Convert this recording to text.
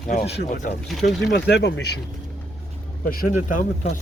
Bitte schön, Madame. Sie können sich mal selber mischen. Bei schöner Dame passt.